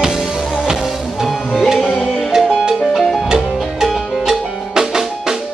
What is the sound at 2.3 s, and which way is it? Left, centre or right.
Music, centre.